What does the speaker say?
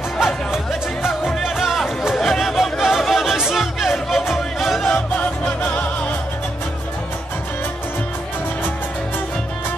La chica Juliana, que le bocaba de su.